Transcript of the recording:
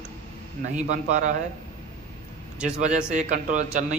नहीं बन पा रहा है, जिस वजह से ये कंट्रोलर चल नहीं।